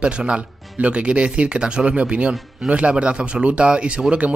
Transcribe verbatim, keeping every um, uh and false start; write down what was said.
Personal, lo que quiere decir que tan solo es mi opinión, no es la verdad absoluta y seguro que